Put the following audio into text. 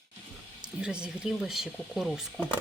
І розігріла ще кукурузку.